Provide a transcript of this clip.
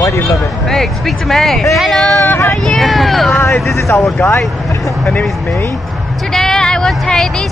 Why do you love it? Hey, speak to May. Hello, how are you? Hi, this is our guide. Her name is May. Today I will take this.